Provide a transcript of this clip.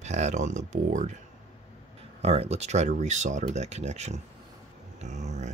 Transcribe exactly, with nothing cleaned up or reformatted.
Pad on the board. All right, let's try to resolder that connection. All right.